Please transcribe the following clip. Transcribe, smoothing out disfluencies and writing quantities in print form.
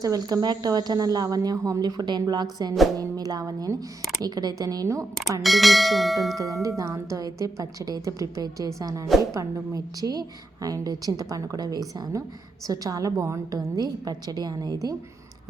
Welcome back to our channel Lavanya homely food and blogs. And నేను మీ లావణ్యని. ఇక్కడైతే నేను పండు మిర్చి ఉంటుంది కదండి, దాంతో అయితే పచ్చడి అయితే ప్రిపేర్ చేశానండి. పండు మిర్చి అండ్ చింతపండు కూడా వేసాను. సో చాలా బాగుంటుంది పచ్చడి అనేది.